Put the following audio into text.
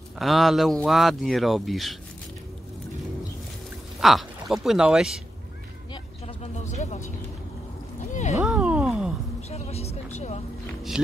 Ale ładnie robisz. A, popłynąłeś. Nie, teraz będą zrywać. A nie, No. przerwa się skończyła.